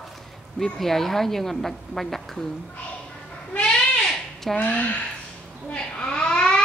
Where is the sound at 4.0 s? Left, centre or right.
Centre.